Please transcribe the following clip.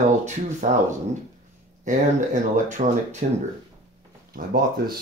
L2000 and an electronic tinder. I bought this